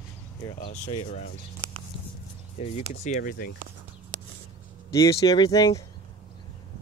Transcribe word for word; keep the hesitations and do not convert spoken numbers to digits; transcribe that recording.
Here, I'll show you around. Here, you can see everything. Do you see everything?